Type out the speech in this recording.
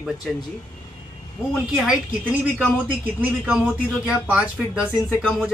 बच्चन जी, वो उनकी हाइट कितनी भी कम होती, कितनी भी कम होती तो क्या 5 फीट 10 इंच से कम हो?